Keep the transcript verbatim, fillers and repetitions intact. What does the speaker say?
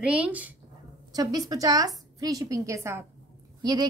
Range छब्बीस पचास free shipping के साथ। ये देख।